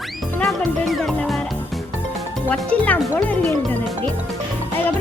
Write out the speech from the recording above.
என்ன பண்ணுறதுன்னு தெரியல. வேறு வச்சிடலாம் போல இருக்கு எனக்கு அதை அப்படியே. அதுக்கப்புறம்.